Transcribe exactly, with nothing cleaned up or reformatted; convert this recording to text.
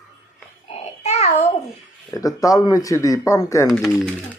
এটা তাল মিছরি, পাম ক্যান্ডি।